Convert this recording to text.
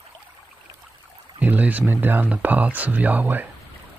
He leads me down the paths of Yahweh.